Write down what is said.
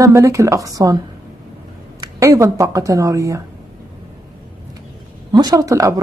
ملك الأغصان أيضا طاقته نارية، مو شرط الأبراج.